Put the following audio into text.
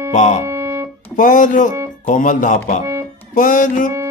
पा पर कोमल धापा पर।